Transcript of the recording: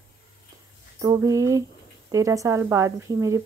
तो भी 13 साल बाद भी मेरे।